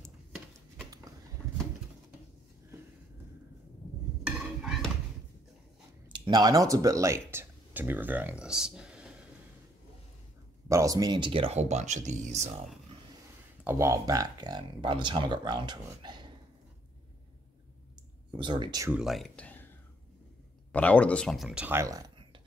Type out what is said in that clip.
Now, I know it's a bit late to be reviewing this, but I was meaning to get a whole bunch of these a while back, and by the time I got round to it, it was already too late. But I ordered this one from Thailand.